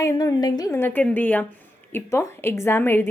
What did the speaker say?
എന്നുണ്ടെങ്കിൽ നിങ്ങൾക്ക് എന്ത് ചെയ്യാം, ഇപ്പോൾ എക്സാം എഴുതി.